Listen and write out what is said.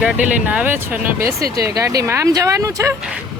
ગાડી લઈને આવે છે અને બેસી જાય ગાડીમાં. આમ જવાનું છે.